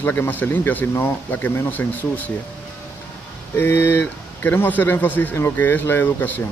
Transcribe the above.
La que más se limpia, sino la que menos se ensucia. Queremos hacer énfasis en lo que es la educación.